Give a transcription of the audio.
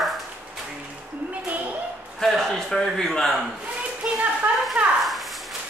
Mini Hershey's for everyone. Mini peanut butter cups.